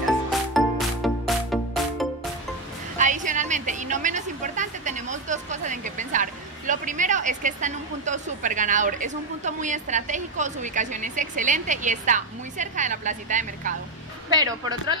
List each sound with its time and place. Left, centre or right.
0.3 s music: centre
3.0 s a woman's voice: right
14.3 s speech: centre